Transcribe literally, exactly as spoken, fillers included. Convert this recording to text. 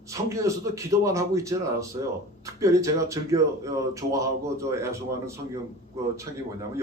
성경에서도 기도만 하고 있지는 않았어요. 특별히 제가 즐겨 어, 좋아하고 저 애송하는 성경 그 책이 뭐냐면.